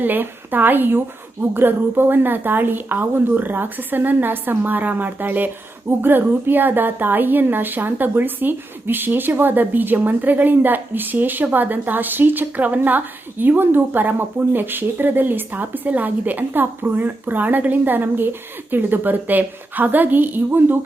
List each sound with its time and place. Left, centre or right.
0.0 s speech: right